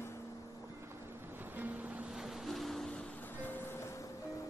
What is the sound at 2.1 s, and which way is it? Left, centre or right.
Boat, centre.